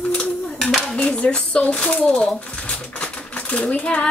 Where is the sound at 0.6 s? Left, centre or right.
Centre.